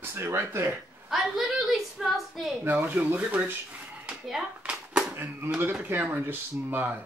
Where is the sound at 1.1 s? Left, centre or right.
Centre.